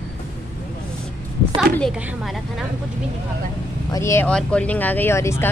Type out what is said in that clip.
सब ले गए हमारा खाना, हम कुछ भी नहीं खा पाए। और ये और कोल्ड ड्रिंक आ गई और इसका।